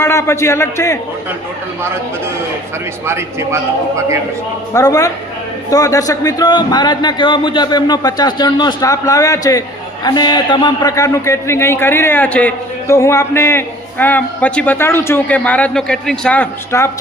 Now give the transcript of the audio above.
પછી અલગ છે? ટોટલ મારો જ બધું સર્વિસ મારી જ છે, માતૃકૃપા કેટર્સ. બરોબર. તો દર્શક મિત્રો, મહારાજના કહેવા મુજબ એમનો 50 જણનો સ્ટાફ લાવ્યા છે અને તમામ પ્રકારનું કેટરિંગ અહીં કરી રહ્યા છે. તો હું આપને પછી બતાડું છું કે મહારાજનો કેટરિંગ સ્ટાફ.